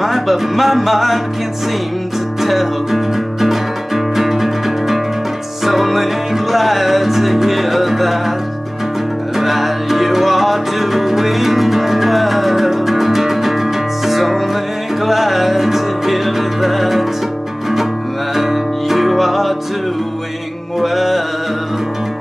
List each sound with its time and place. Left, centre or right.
0.0 s music: centre
2.4 s music: centre
9.4 s music: centre
18.3 s music: centre
20.8 s music: centre